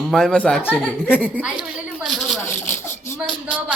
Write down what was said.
അമ്മായിമ്മ സാക്ഷിയുണ്ട്. അതിനുള്ളിൽ ഉമ്മ എന്തോ പറഞ്ഞു, ഉമ്മ എന്തോ.